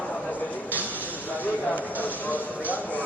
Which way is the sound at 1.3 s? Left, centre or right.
Left.